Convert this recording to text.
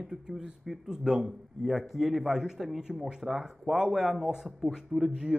Que os espíritos dão. E aqui ele vai justamente mostrar qual é a nossa postura diante.